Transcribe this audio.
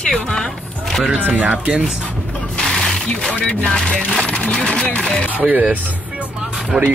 Too, huh? Ordered some napkins. You ordered napkins. You lose it. Look at this. What are you